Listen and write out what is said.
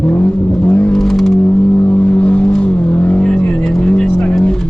Jedź, jedź, jedź, jedź, jedź, tak jak jedziesz.